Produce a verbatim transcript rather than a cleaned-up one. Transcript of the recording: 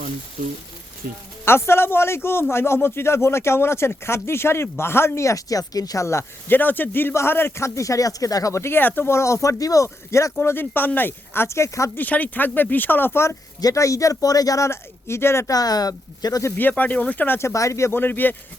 One two three. আসসালামু আলাইকুম, আমি মোহাম্মদ হৃদয় ভোলা। কেমন আছেন? খাদ্য শাড়ির বাহার নিয়ে আসছি আজকে ইনশাল্লাহ, যেটা হচ্ছে দিলবাহারের খাদ্য শাড়ি আজকে দেখাবো, ঠিক আছে? এত বড় অফার দিব যেটা কোনোদিন পান নাই। আজকে খাদ্য শাড়ি থাকবে বিশাল অফার, যেটা ঈদের পরে যারা ঈদের একটা যেটা হচ্ছে বিয়ে পার্টির অনুষ্ঠান আছে, বাইরের বিয়ে, বোনের বিয়ে।